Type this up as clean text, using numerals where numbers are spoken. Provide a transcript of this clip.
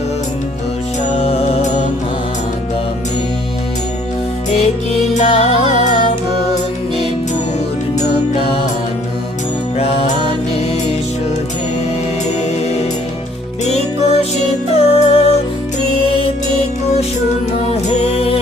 সমাগমে। একই লাবণ্যে পূর্ণ প্রাণ প্রাণে হে, বিকশিত প্রীতি কুসুম হে।